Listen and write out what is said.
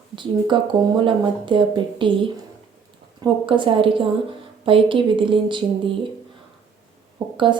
జింక కొమ్ముల మధ్య పెట్టి ఒక్కసారిగా పైకి విదిలించింది.